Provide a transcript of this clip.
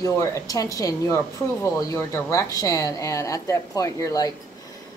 Your attention, your approval, your direction. And at that point, you're like,